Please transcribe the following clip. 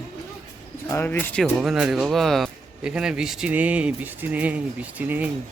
আর বৃষ্টি হবে না রে বাবা, এখানে বৃষ্টি নেই, বৃষ্টি নেই, বৃষ্টি নেই।